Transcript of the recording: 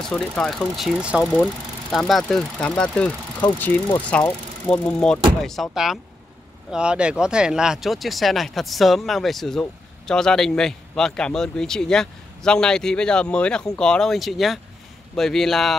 Số điện thoại 0964 834 834 0916 111 768 để có thể là chốt chiếc xe này thật sớm mang về sử dụng cho gia đình mình. Và cảm ơn quý anh chị nhé. Dòng này thì bây giờ mới là không có đâu anh chị nhé. Bởi vì là